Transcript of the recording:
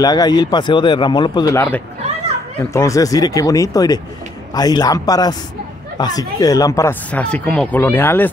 Haga ahí el paseo de Ramón López Velarde. Entonces, mire qué bonito, mire. Hay lámparas, así, lámparas así como coloniales.